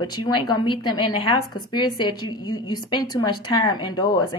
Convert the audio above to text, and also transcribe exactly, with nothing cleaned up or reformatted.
But you ain't gonna meet them in the house because Spirit said you, you, you spend too much time indoors.